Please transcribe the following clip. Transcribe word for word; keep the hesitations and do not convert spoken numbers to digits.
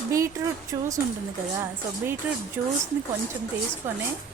Beetroot juice ఉంటుంది కదా, so beetroot జ్యూస్ని కొంచెం తీసుకొని.